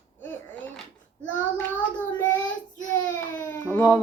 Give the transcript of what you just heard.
Ronaldo, Messi.